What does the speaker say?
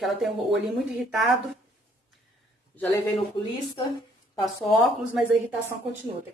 Ela tem o olhinho muito irritado. Já levei no oculista, passou óculos, mas a irritação continua. Tem